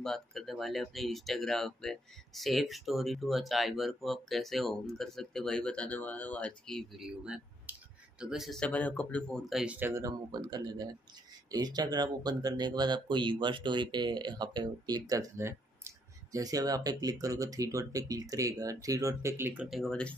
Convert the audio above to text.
बात करने वाले हैं अपने इंस्टाग्राम पे save story to archiver को आप कैसे ऑन कर सकते हैं, वही बताने वाला हूँ आज की वीडियो में। तो बस इससे पहले आपको अपने फ़ोन का इंस्टाग्राम ओपन कर लेना है। इंस्टाग्राम ओपन करने के बाद आपको your story पे यहाँ पे क्लिक कर देना है। जैसे आप यहाँ पे क्लिक करोगे, थ्री डॉट पे क्लिक करिएगा। थ्री डॉट पे क्लिक करने के बाद इस